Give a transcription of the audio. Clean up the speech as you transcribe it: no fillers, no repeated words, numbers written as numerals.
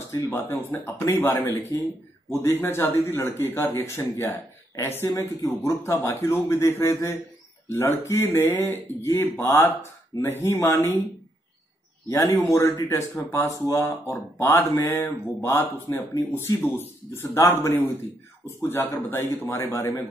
अश्लील बातें उसने अपने ही बारे में लिखी। वो देखना चाहती थी लड़के का रिएक्शन क्या है। ऐसे में क्योंकि वो ग्रुप था, बाकी लोग भी देख रहे थे, लड़के ने ये बात नहीं मानी, यानी वो मोरलिटी टेस्ट में पास हुआ और बाद में वो बात उसने अपनी उसी दोस्त जो सिद्धार्थ बनी हुई थी उसको जाकर बताई कि तुम्हारे बारे में।